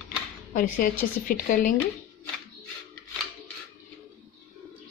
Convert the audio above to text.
और इसे अच्छे से फिट कर लेंगे।